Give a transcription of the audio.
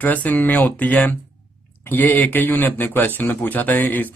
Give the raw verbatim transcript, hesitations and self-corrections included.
इनमें होती है। ये ए के यू ने अपने क्वेश्चन में पूछा था। इस।